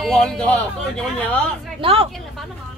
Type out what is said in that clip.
No.